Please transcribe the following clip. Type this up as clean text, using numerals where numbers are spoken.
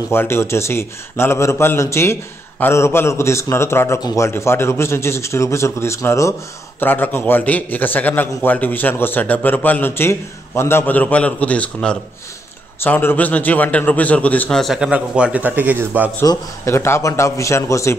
Quality వచ్చేసి 40 రూపాయల నుంచి 60 రూపాయల వరకు తీసుకున్నారు. థర్డ్ రకం క్వాలిటీ 40 రూపీస్ నుంచి 60 రూపీస్ వరకు తీసుకున్నారు థర్డ్ రకం క్వాలిటీ. ఇక సెకండ్ రకం క్వాలిటీ విషయానికి వస్తే 70 రూపాయల నుంచి 110 రూపాయల వరకు తీసుకున్నారు. 70 రూపీస్ నుంచి 110 రూపీస్ వరకు తీసుకున్నారు సెకండ్ రకం quality 30 kgs box. ఇక top and top విషయానికి వస్తే.